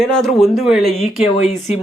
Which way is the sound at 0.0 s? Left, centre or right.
Centre.